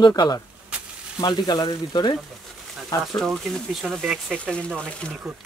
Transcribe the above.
সুন্দর colour, multi কালারের ভিতরে। আর কাজটাও কিন্তু পিছনে ব্যাক সাইডটা কিন্তু অনেক নিখুঁত।